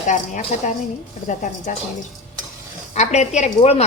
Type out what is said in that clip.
તારની, આખા તારની નહીં, અડધા તારની ચાસણી લઈશું. આપણે અત્યારે ગોળમાં.